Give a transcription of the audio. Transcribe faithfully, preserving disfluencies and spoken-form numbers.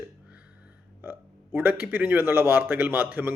ഉടക്കിപ്പിരിഞ്ഞു എന്നുള്ള വാർത്തകൾ മാധ്യമ.